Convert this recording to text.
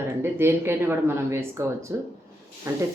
అండి. దేనికైనా కూడా మనం వేసుకోవచ్చు. అంటే.